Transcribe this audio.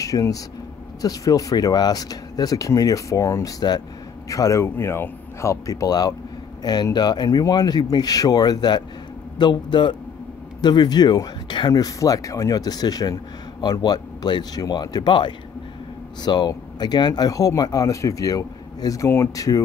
Questions, just feel free to ask. There's a community of forums that try to, you know, help people out, and we wanted to make sure that the review can reflect on your decision on what blades you want to buy. So again, I hope my honest review is going to